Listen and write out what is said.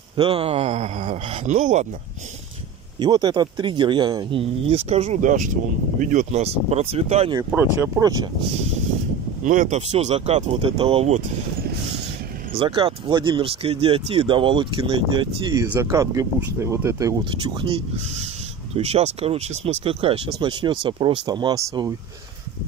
Ну ладно. И вот этот триггер, я не скажу, да, что он ведет нас к процветанию и прочее, прочее. Но это все закат вот этого вот. Закат Владимирской идиотии, да, Володькиной идиотии, закат ГБушной вот этой вот чухни. То есть сейчас, короче, смысл какая? Сейчас начнется просто массовый